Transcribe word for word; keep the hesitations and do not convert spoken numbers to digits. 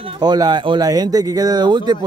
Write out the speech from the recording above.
O la, o la gente que quede de último.